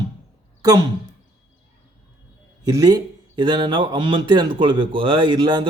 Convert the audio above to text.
Come. ಇಲ್ಲಿ ಇದನ್ನು ನಾವು ಅಮ್ಮಂತೆ ಅಂದ್ಕೊಳ್ಬೇಕು. ಇಲ್ಲ ಅಂದ್ರೆ.